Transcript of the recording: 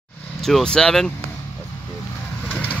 207.